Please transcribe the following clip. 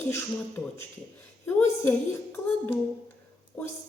Шматочки. І ось я їх кладу. Ось.